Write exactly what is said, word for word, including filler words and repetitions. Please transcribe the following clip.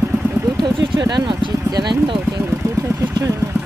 Cú thôi chứ chưa đã nó chỉ chỉ lên đầu thì người cú thôi chứ chưa.